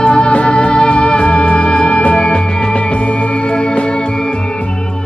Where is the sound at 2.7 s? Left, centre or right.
Left.